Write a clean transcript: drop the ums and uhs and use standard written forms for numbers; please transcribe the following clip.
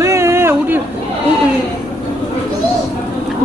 왜 우리.